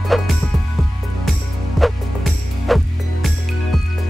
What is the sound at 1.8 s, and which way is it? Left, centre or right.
Music, centre.